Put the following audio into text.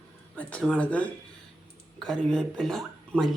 പച്ചമുളക്, കറിവേപ്പില, മല്ലി.